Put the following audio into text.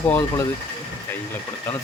போகுது பொழுது. கையில் கொடுத்தாலும்.